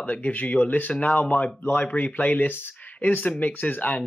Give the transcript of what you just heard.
That gives you your listen now, my library, playlists, instant mixes, and